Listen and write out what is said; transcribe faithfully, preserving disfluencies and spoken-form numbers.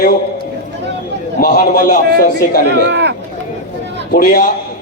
महान मल्ल अफसर शेख आलेले आहेत. पुढे या.